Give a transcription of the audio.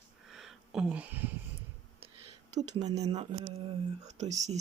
О, тут в мене хтось.